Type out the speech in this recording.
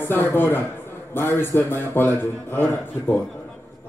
Sorry about that. My respect, my apology. All right. Slip out.